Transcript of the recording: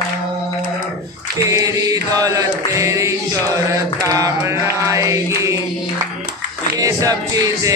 तेरी दौलत तेरी शोहरत काम न आएगी, ये सब चीजें।